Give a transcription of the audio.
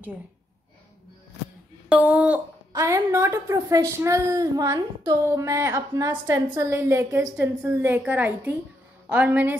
तो I am not a professional one, तो मैं अपना स्टेंसिल लेकर आई थी और मैंने।